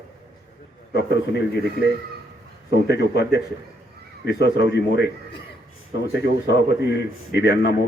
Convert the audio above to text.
Doctor Sunilji डिकले, संस्थेचे उपाध्यक्ष विश्वासरावजी मोरे, संस्थेचे उपसभापती डी बी अण्णा.